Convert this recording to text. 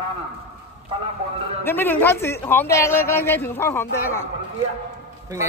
ยังไม่ถึงท่อนสีหอมแดงเลยกำลังใจถึงท่อนหอมแดงอ่ะ ถึงไหน